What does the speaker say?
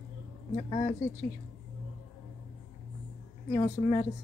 Your eyes itchy? You want some medicine?